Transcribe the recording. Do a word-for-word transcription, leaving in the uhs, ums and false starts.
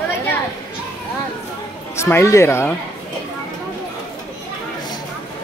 Smile చేయరా.